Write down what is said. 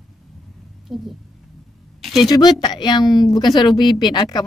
Lagi. Okay, cuba tak yang bukan suara Upin Ipin. Akak.